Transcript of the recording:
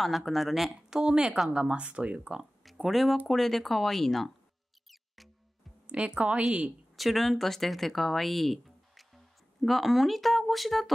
はなくなるね。透明感が増すというか。これはこれで可愛いな。え、可愛い。チュルンとしてて可愛い。が、モニター越しだと。